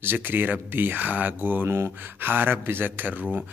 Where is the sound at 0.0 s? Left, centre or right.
Right.